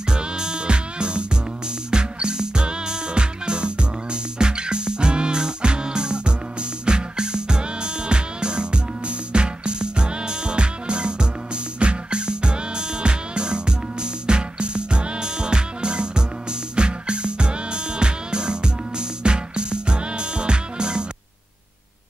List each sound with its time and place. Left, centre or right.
0.1 s music: right